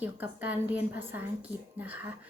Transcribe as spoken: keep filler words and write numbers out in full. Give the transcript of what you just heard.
กี่ยวกับการเรียนภาษาอังกฤษนะคะ